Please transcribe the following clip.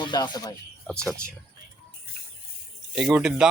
মধ্যে আছে ভাই। আচ্ছা আচ্ছা, এই গরুটির দাম?